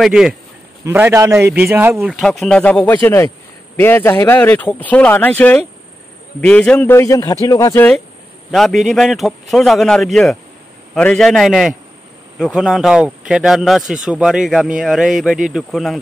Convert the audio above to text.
बायदि। ओमफ्राय दा नै बेजोंहाय उल्था खुन्दा जाबावबायसो नै। बे जाहैबाय ओरै थबस्र' लानायसै, बेजों बैजों खाथिल'खासै। दा बेनिफ्रायनो थबस्र' जागोन आरो बियो। ओरैजाय नायनै दुखुनांथाव केदारनाथ सिसुबारि गामि, ओरैबायदि दुखुनांथाव।